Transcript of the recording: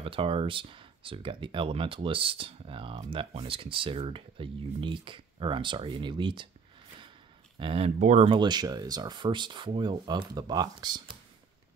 Avatars. So we've got the Elementalist. That one is considered a unique, or I'm sorry, an elite. And Border Militia is our first foil of the box.